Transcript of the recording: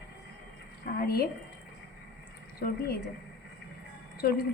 আর ইয়ে চর্বি, এই যে চর্বি।